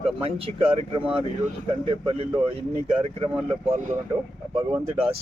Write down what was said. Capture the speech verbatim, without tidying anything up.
ఒక మంచి కార్యక్రమాలు ఈరోజు కంటేపల్లిలో ఇన్ని కార్యక్రమాల్లో పాల్గొనడం ఆ భగవంతుడి ఆశ.